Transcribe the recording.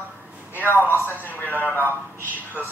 In our last session, we learned about she.